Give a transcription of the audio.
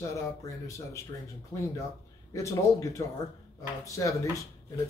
Set up, brand new set of strings and cleaned up. It's an old guitar, 70s, and it's